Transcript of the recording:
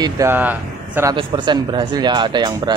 Tidak 100% berhasil ya, ada yang berhasil.